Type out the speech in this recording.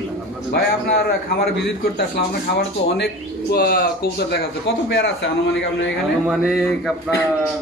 ভাই, আপনার খামারে ভিজিট করতে আসলাম। আপনার খামারে তো অনেক কবুতর দেখাচ্ছে। কত পেয়ার আছে আনুমানিক আপনার এখানে? আনুমানিক আপনার